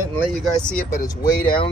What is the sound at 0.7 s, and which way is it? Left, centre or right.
Speech, left.